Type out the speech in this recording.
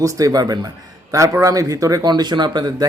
বুঝতেই পারবেন না। তারপর আমি ভিতরে কন্ডিশন আপনাদের।